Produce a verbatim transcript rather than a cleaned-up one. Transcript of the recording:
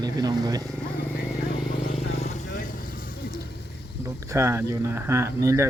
เลยพี่น้องเลย รถค่าอยู่นะฮะนี่แหละ.